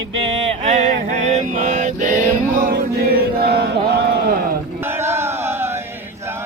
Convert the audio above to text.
Ahmad Mujtaba.